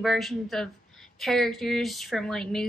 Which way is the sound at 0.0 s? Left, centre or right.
Centre.